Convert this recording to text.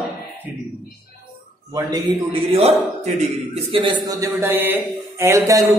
3 degree. 1 degree, 2 degree और 3 degree. किसके base पे होते हैं बेटा ये? एल्काइल।